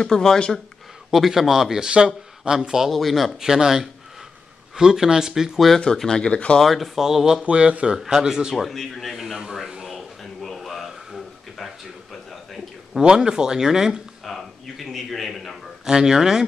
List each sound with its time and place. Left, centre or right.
0.0 s speech: centre
1.1 s speech: centre
1.9 s speech: right
2.9 s a man's voice: centre
3.3 s speech: centre
5.9 s speech: centre
6.6 s speech: centre
7.4 s speech: right
8.5 s a man's voice: centre
9.1 s speech: centre
9.8 s a sound: centre
13.0 s speech: centre
14.2 s speech: centre
15.8 s speech: centre